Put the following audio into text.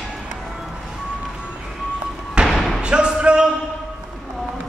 Siostro!